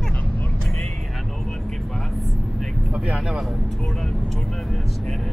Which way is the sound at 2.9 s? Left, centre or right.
Centre.